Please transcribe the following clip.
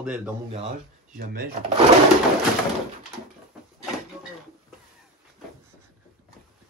Bordel dans mon garage, si jamais je.